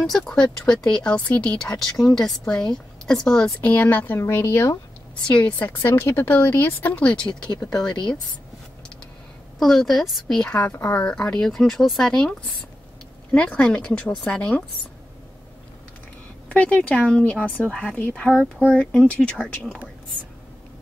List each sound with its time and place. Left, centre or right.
0.0 s speech: centre
3.6 s speech: centre
5.2 s speech: centre
9.6 s a woman's voice: centre
16.4 s speech: centre